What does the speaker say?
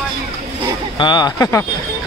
हाँ।